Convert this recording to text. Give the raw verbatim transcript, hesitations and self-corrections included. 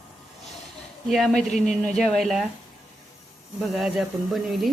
या मैत्रिणींना जेवायला. बघा, आज आपण बनवली.